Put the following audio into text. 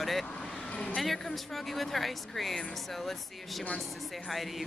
It. And here comes Froggie with her ice cream. So let's see if she wants to say hi to you.